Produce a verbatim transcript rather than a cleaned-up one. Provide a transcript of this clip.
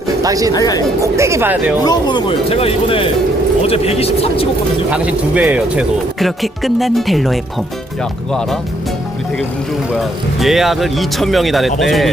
당신 아니, 아니. 꼭- 꼭대기 봐야 돼요. 물어보는 거예요. 제가 이번에 어제 백이십삼 찍었거든요. 당신 두 배예요, 최소. 그렇게 끝난 델로의 봄. 야, 그거 알아? 우리 되게 운 좋은 거야. 예약을 이천 명이 다 했대. 아, 맞아.